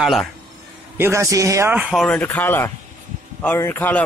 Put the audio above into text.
Color. You can see here orange color. Orange color.